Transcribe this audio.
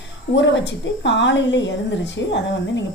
ஊற வச்சுட்டு காலையில் எழுந்திரிச்சு அதை வந்து நீங்கள்